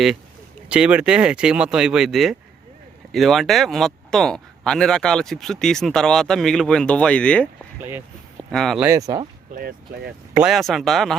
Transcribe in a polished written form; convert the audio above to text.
చేయి పెడితే చేయి మొత్తం అయిపోయింది. ఇది అంటే మొత్తం అన్ని రకాల చిప్స్ తీసిన తర్వాత మిగిలిపోయిన దువ్వ ఇది. లయసా? ప్లయాస్ అంట.